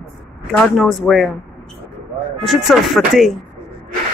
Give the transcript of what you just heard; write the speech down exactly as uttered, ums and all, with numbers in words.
God knows where. משהו צרפתי.